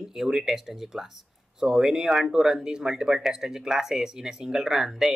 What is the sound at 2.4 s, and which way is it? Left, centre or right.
Speech, centre.